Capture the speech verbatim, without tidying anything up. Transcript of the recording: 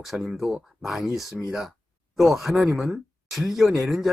목사님도 많이 있습니다. 또 하나님은 즐겨내는